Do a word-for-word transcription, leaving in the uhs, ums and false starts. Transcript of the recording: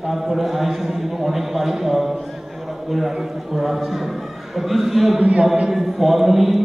তারপরে আইএসএম অনেক বাড়ি ওরা করে রাখ- করে রাখছিল। But this year we wanted to formally.